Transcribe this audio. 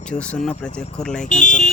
చూస్తున్న ప్రతి ఒక్కరు like and subscribe.